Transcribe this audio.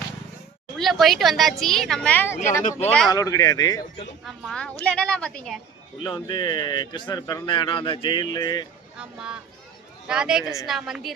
உள்ள போயிட்டு வந்தாச்சு நம்ம. உள்ள வந்து போன அலோடு கிடையாது. ஆமா, உள்ள என்னெல்லாம் பாத்தீங்க? உள்ள வந்து கிருஷ்ணர் பிறந்த இடம், அந்த ஜெயிலு. ஆமா, ராதே கிருஷ்ணா மந்திர்.